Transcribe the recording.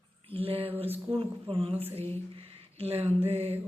இல்லை ஒரு ஸ்கூலுக்கு போனாலும் சரி, இல்லை வந்து.